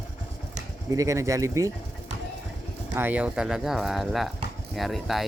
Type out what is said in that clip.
Bili ka ng Jollibee? Ayaw talaga, wala. Yari tayo.